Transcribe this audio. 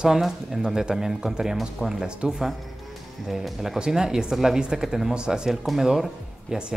Zonas en donde también contaríamos con la estufa de la cocina, y esta es la vista que tenemos hacia el comedor y hacia